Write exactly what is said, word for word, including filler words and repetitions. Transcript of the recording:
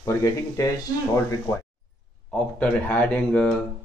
For getting taste, salt required. After adding uh,